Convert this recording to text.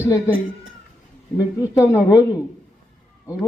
అవుతాయి. మేము చూస్తూ ఉన్నాం రోజు.